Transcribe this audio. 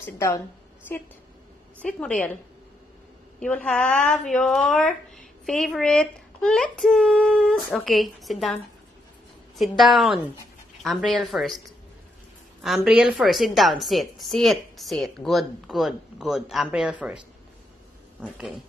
Sit down. Sit. Sit, Muriel. You will have your favorite lettuce. Okay, sit down. Sit down. Ambriel first. Ambriel first. Sit down. Sit. Sit. Sit. Good, good, good. Ambriel first. Okay.